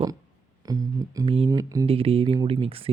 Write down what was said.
അപ്പം മീനിന്റെ ഗ്രേവിയും കൂടി മിക്സ്.